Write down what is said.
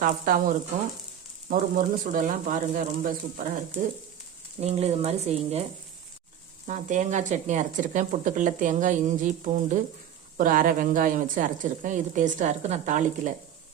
சாஃப்டாகவும் இருக்கும். மொறு மொறுன்னு சுடலாம். பாருங்கள், ரொம்ப சூப்பராக இருக்குது. நீங்களும் இது மாதிரி செய்யுங்க. நான் தேங்காய் சட்னி அரைச்சிருக்கேன். பொட்டுக்கடலை தேங்காய், இஞ்சி, பூண்டு, ஒரு அரை வெங்காயம் வச்சு அரைச்சிருக்கேன். இது டேஸ்ட்டாக இருக்குது. நான் தாளிக்கல.